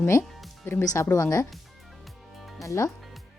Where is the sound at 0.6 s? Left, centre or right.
Left.